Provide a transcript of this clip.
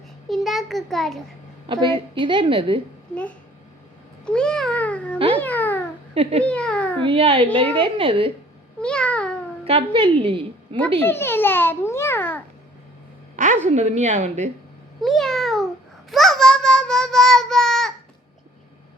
இந்தாக்கு car. அப்ப இது என்னது? மியா மியா மியா. மியா இல்லை, இது என்னது? மியா. கப்பெல்லி முடி. இல்ல, மியா. யார் சொன்னது மியா வந்து? மியாவ். வா வா வா வா வா வா.